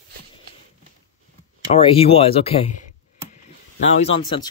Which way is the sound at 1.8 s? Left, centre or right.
Centre.